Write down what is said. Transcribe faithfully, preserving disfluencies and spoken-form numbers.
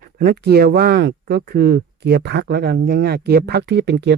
เพราะฉะนั้นเกียร์ว่างก็คือเกียร์พักแล้วกันง่ายๆเกียร์พักที่เป็นเกียร์